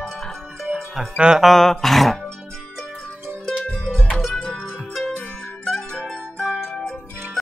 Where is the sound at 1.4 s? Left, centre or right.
Centre.